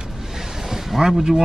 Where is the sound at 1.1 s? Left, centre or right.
Right.